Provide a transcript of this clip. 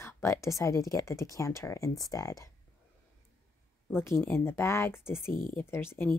but decided to get the decanter instead. Looking in the bags to see if there's any.